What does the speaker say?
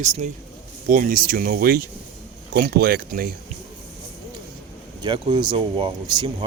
Повністю новий, комплектний. Дякую за увагу. Всім гарного.